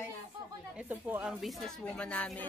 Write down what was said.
Ito po ang businesswoman namin.